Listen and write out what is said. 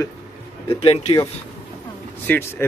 There's plenty of seats.